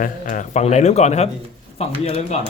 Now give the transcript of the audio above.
ฝั่งไหนเริ่มก่อนนะครับ ฝั่งพี่จะเริ่มก่อน